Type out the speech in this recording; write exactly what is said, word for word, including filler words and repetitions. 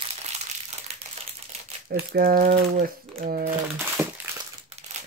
Let's go with um,